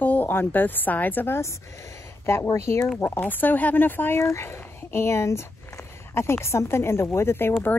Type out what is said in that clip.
On both sides of us that were here were also having a fire, and I think something in the wood that they were burning.